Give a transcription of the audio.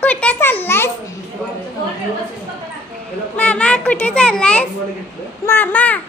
कुठे चाललायस मामा? कुठे चाललायस मामा?